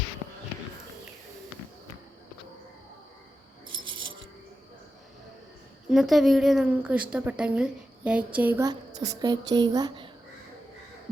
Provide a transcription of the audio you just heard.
ഇന്നത്തെ വീഡിയോ നിങ്ങൾക്ക് ഇഷ്ടപ്പെട്ടെങ്കിൽ ലൈക്ക് ചെയ്യുക, സബ്സ്ക്രൈബ് ചെയ്യുക.